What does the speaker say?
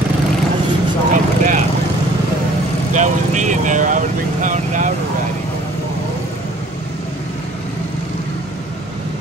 Tough that. If that was me in there, I would have been counted out already.